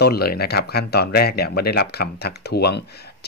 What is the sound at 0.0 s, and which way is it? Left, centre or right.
Speech, left.